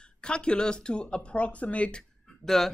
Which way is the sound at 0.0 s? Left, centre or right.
Centre.